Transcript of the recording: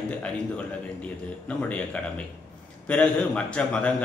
அறிந்து கொள்ள வேண்டியது நம்முடைய கடமை. பிறகு மற்ற மதங்கள்.